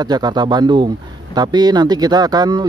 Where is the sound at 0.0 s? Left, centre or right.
Centre.